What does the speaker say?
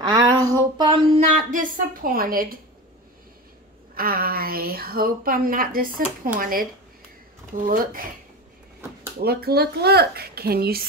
I hope I'm not disappointed. I hope I'm not disappointed. Look, look, look, look. Can you